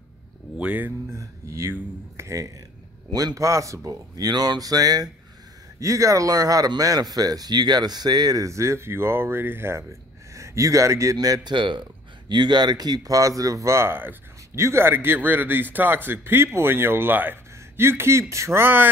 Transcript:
When you can. When possible. You know what I'm saying? You got to learn how to manifest. You got to say it as if you already have it. You got to get in that tub. You got to keep positive vibes. You got to get rid of these toxic people in your life. You keep trying.